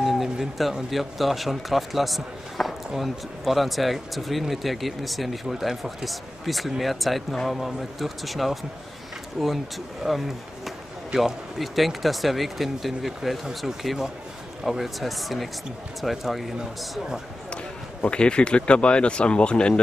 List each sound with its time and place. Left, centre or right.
0.0 s a sound: centre
0.8 s speech: centre
18.1 s speech: left